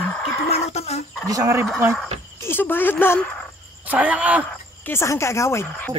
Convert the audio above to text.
Ket pumanawtan, ah. Di 1,000 ngay. Ket isu bayadnan. Sayang, ah. Ket saanka agawid.